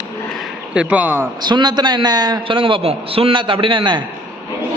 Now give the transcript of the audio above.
இப்போ சுன்னத்துனா என்ன சொல்லுங்க பார்ப்போம். சுன்னத் அப்படின்னா என்ன?